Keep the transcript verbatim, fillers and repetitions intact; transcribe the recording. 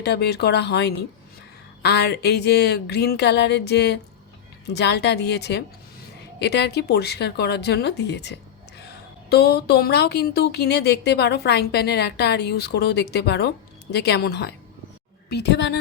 এটা বের করা হয়নি। আর এই যে গ্রিন কালারের যে জালটা দিয়েছে, এটা আর কি পরিষ্কার করার জন্য দিয়েছে। তো তোমরাও কিন্তু কিনে দেখতে পারো ফ্রাইং প্যানের একটা, আর ইউজ করেও দেখতে পারো যে কেমন হয়। পিঠে বানানো।